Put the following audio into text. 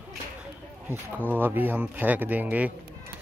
इसको अभी हम फेंक देंगे।